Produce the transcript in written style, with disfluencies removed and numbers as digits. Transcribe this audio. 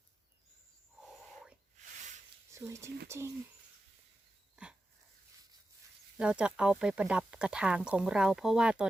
โอ้ย สวยจริงๆ เราจะเอาไปประดับกระถางของเราเพราะว่าตอน